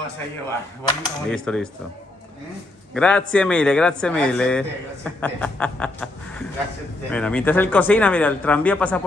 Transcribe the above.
Vas a llevar. Bonito, bonito. Listo, listo. Grazie mille, grazie mille. Grazie a te, grazie a te. Grazie a te. Mira, mientras él cocina, mira, el tranvía pasa por